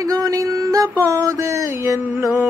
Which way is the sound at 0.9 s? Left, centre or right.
Right.